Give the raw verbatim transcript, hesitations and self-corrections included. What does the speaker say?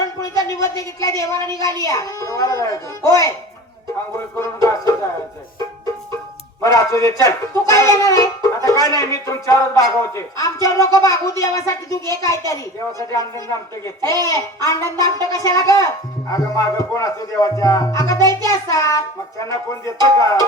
पुरणपोळीचा निवद घेतला, देवाला निघाली या. देवाला जायचं? होय. आंघोळ करून का असं जायचं? बरं, असू दे, चल. तू काय येणार आहे? आता काय नाही, मी तुमच्यावरच भागवते. आमच्यावर नको बागू, देवासाठी तू घे काहीतरी. देवासाठी अंडन जामट घेते. ए, अंडन दामट कशाला ग? अगं, माग कोण असतो देवाच्या? अगं, दैत्य असतात. मग त्यांना कोण देत का?